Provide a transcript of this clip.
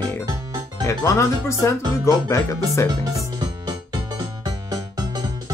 At 100% we go back at the settings.